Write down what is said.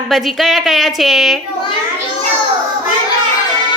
શાકભાજી કયા કયા છે?